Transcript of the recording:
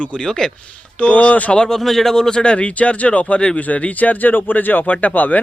করি। ওকে, তো সবার প্রথমে যেটা বলবো সেটা রিচার্জের অফারের বিষয়। রিচার্জের ওপরে যে অফারটা পাবেন।